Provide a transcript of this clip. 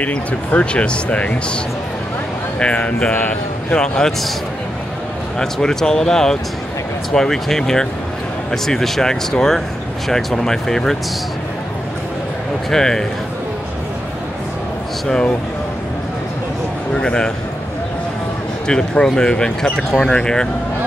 Waiting to purchase things, and you know, that's what it's all about. That's why we came here. I see the Shagg store. Shagg's one of my favorites. Okay, so we're gonna do the pro move and cut the corner here.